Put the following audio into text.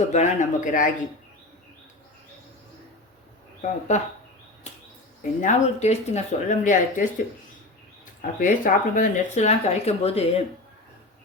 பலம் நமக்கு ராகி. அப்பா என்ன ஒரு டேஸ்ட்டுங்க, சொல்ல முடியாத டேஸ்ட்டு. அப்படியே சாப்பிடும்போது நெட்ஸ்லாம் கரைக்கும் போது.